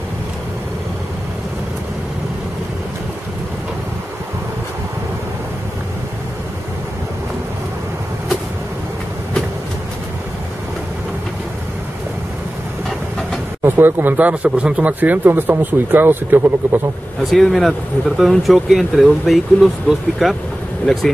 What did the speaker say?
¿Nos puede comentar? Se presenta un accidente, ¿dónde estamos ubicados y qué fue lo que pasó? Así es, mira, se trata de un choque entre dos vehículos, dos pick-up. El accidente.